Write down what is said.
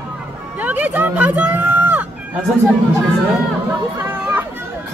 여기 좀 봐줘요! 안 선생님 계시겠어요? 여기 있어요.